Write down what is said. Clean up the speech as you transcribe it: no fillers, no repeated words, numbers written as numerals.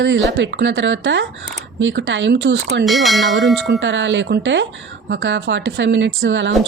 ఇలా పెట్టుకున్న తర్వాత మీకు టైం చూసుకోండి, 1 అవర్ ఉంచుకుంటారా లేకుంటే ఒక 45 మినిట్స్ అలా.